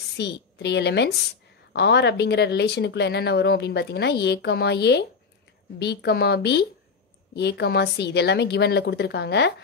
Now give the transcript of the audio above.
C, three elements. R அப்படிங்கிற ரிலேஷனுக்குள்ளே என்னென்ன வரும் அப்படின்னு பார்த்தீங்கன்னா, a comma a, b comma b, a comma c, இது எல்லாமே கிவனில் கொடுத்துருக்காங்க.